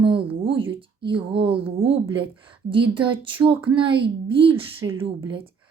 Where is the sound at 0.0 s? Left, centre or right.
Right.